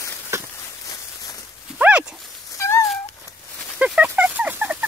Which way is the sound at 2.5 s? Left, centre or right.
Left.